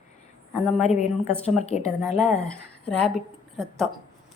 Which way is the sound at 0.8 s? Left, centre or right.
Left.